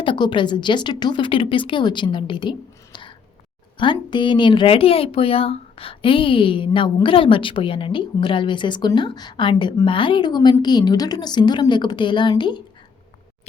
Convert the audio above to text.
తక్కువ price, just 250 రూపీస్కే వచ్చిందండి ఇది. అంతే, నేను రెడీ అయిపోయా. నా ఉంగరాలు మర్చిపోయానండి, ఉంగరాలు వేసేసుకున్నా. అండ్ మ్యారీడ్ ఉమెన్కి నుదుటిన సింధూరం లేకపోతే ఎలా అండి?